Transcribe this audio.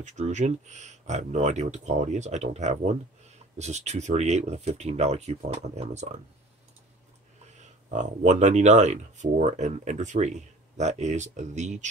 Extrusion. I have no idea what the quality is. I don't have one. This is $238 with a $15 coupon on Amazon. $199 for an Ender 3. That is the